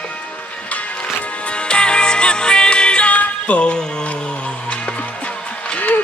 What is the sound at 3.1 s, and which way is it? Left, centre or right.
Music, left.